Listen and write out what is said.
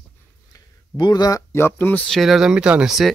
Burada yaptığımız şeylerden bir tanesi.